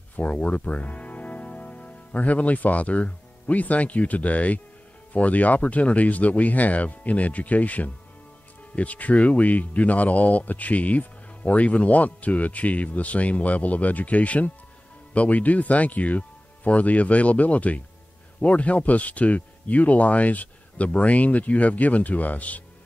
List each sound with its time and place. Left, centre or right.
0.1 s speech: left